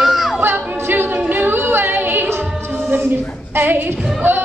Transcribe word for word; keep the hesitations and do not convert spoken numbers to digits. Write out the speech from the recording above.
Welcome to the new age, to the new age. Whoa.